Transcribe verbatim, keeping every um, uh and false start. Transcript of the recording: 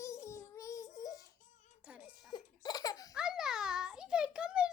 Tövbe estağfurullah. Allah! İpek kamera.